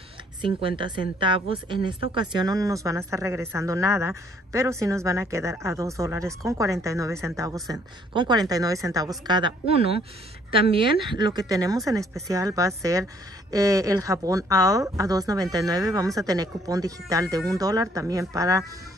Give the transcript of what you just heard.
50 centavos. En esta ocasión no nos van a estar regresando nada, pero sí nos van a quedar a $2 con 49 centavos, con 49 centavos cada uno. También lo que tenemos en especial va a ser el jabón Al a $2.99. Vamos a tener cupón digital de $1 también para